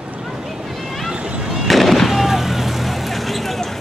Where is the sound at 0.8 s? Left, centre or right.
Centre.